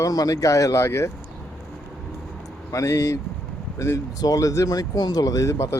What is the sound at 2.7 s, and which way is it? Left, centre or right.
Speech, left.